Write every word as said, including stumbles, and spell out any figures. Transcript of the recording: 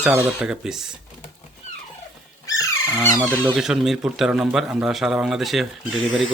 চার হাজার টাকা পিস। আমাদের লোকেশন মিরপুর তেরো নম্বর। আমরা সারা বাংলাদেশে ডেলিভারি।